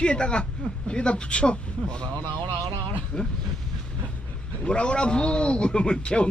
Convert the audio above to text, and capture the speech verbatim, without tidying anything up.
뒤에다가 뒤에다 붙여. 어라 어라 어라 어라 어라. 오라 오라 부 그러면 개운.